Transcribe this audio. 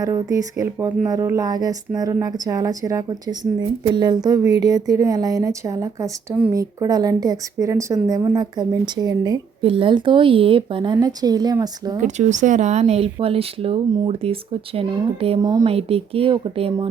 తీసుకెళ్ళిపోతున్నారు, లాగేస్తున్నారు. నాకు చాలా చిరాకు వచ్చేసింది. పిల్లలతో వీడియో తీయడం ఎలా అయినా చాలా కష్టం. మీకు కూడా అలాంటి ఎక్స్పీరియన్స్ ఉందేమో నాకు కమెంట్ చేయండి. పిల్లలతో ఏ పనైనా చేయలేము అసలు. ఇక్కడ చూసారా, నెయిల్ పాలిష్లు 3 తీసుకొచ్చాను. ఒకటేమో మైటీకి, ఒకటేమో.